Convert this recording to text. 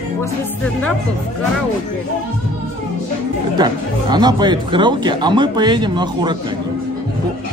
После стендапа в караоке. Так, она поедет в караоке, а мы поедем на Хуракане.